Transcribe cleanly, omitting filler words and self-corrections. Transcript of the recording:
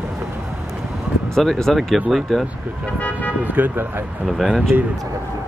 Is that a Ghibli, Dad? Good job. It was good, but I An advantage? hated it.